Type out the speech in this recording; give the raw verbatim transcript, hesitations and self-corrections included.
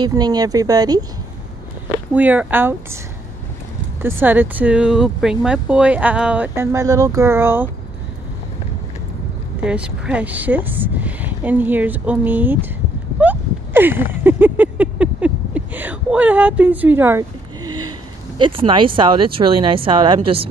Evening, everybody. We are out. Decided to bring my boy out and my little girl. There's Precious, and here's Omid. What happened, sweetheart? It's nice out. It's really nice out. I'm just